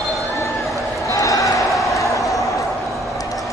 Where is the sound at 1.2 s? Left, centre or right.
Left.